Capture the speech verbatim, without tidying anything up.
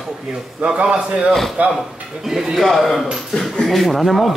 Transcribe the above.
Um pouquinho. Não, calma assim, não, calma. Caramba. Na moral, não é maldoso.